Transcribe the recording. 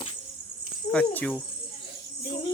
Achu.